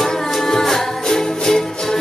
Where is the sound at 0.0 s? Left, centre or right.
Centre.